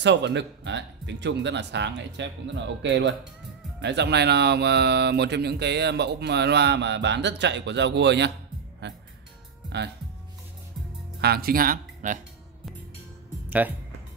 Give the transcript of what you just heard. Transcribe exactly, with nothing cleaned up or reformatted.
Sâu vào nực. Đấy, tiếng Trung rất là sáng, đấy, chép cũng rất là ok luôn. Đấy, dòng này là một trong những cái mẫu loa mà bán rất chạy của Jaguar nhá. Đấy. Đấy. Hàng chính hãng đây. Đây.